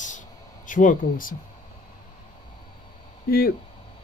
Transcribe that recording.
Розчвакалося. І